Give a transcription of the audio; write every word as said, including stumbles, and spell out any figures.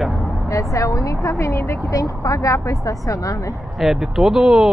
Essa é a única avenida que tem que pagar para estacionar, né? É, de todo.